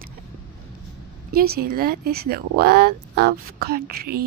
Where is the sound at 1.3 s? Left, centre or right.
Right.